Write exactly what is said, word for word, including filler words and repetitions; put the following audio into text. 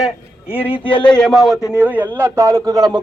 ಈ ರೀತಿಯಲ್ಲೇ ಹೇಮಾವತಿ ನೀರು ಎಲ್ಲ ತಾಲೂಕುಗಳ.